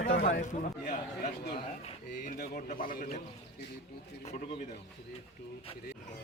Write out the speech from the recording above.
রাশিদুল, দেখো ওটা ভালো করে দেখো, ফটোকপি দেখো।